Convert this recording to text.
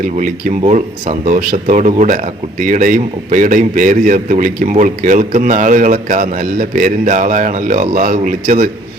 വിളിക്കുമ്പോൾ സന്തോഷത്തോടുകൂടെ ആ കുട്ടിയുടെയും ഉപ്പയുടെയും പേര് ചേർത്ത് വിളിക്കുമ്പോൾ കേൾക്കുന്ന ആളുകളൊക്കെ ആ നല്ല പേരിന്റെ ആളാണല്ലോ അള്ളാഹു വിളിച്ചത്.